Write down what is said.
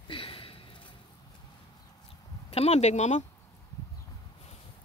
Come on, big mama.